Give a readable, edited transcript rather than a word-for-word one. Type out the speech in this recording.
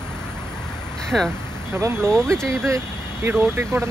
അപ്പം വ്ലോഗ് ചെയ്ത് ഈ റോട്ടിൽ കൂടെ.